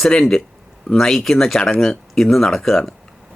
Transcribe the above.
President നയിക്കുന്ന ചടങ്ങ് ഇന്ന് നടക്കുകയാണ്.